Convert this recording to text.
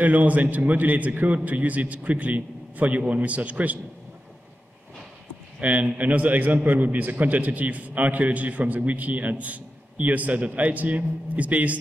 Allows then to modulate the code to use it quickly for your own research question. And another example would be the quantitative archaeology from the wiki at eosa.it. It's based